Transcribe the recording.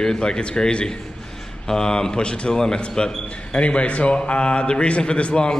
Dude. Like, it's crazy. Push it to the limits. But anyway, so the reason for this long